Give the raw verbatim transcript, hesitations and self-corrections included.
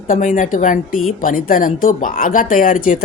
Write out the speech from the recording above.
అద్భుతమైనటువంటి పనితనంతో బాగా తయారు చేస్తారు.